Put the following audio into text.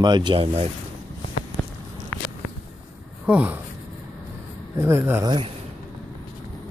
Mojo, mate. Oh, how about that, eh?